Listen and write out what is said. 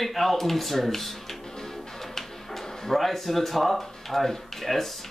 Al Unser's. Rise to the top, I guess.